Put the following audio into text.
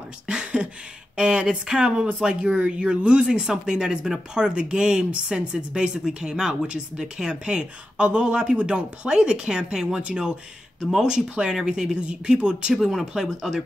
And it's kind of almost like you're losing something that has been a part of the game since it's basically came out, which is the campaign. Although a lot of people don't play the campaign once you know the multiplayer and everything, because people typically want to play with other